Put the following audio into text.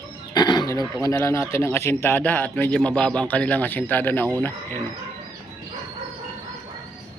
Dinugtungan na lang natin ng asintada at medyo mababa ang kanilang asintada na una. Ayan.